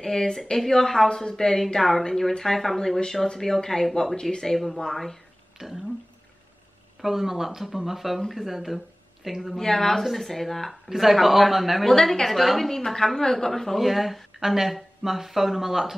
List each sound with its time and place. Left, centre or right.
0.0 s a woman's voice: centre
5.6 s speech: centre
7.0 s speech: centre
9.6 s a woman's voice: centre
11.9 s a woman's voice: centre
12.3 s a woman's voice: centre
13.7 s speech: centre